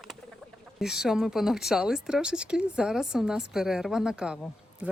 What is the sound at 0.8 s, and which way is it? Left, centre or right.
Speech, centre.